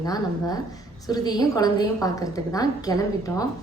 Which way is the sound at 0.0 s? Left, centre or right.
Centre.